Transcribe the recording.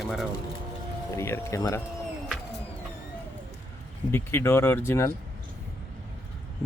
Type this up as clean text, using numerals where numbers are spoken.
Camera ఉంది, rear camera. Dickey door original.